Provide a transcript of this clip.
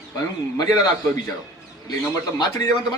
પણ હું મર્યાદા રાખતો હોય બિચારો, એટલે એનો મતલબ માછડી દેવાનું તમારે.